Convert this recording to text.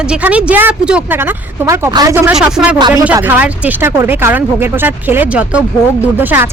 যেখানে যা পুজো হোক না কেন তোমার কপালে তোমরা সবসময় ভোগের প্রসাদ খাওয়ার চেষ্টা করবে, কারণ ভোগের প্রসাদ খেলে যত ভোগ দুর্দশা আছে।